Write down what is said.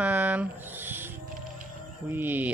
Wih,